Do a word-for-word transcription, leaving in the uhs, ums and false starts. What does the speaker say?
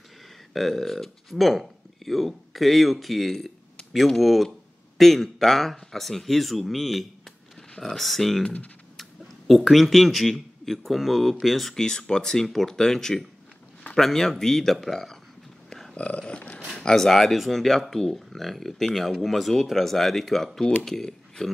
É, bom, eu creio que eu vou tentar assim resumir assim o que eu entendi e como eu penso que isso pode ser importante para a minha vida, para uh, as áreas onde eu atuo, né? Eu tenho algumas outras áreas que eu atuo que eu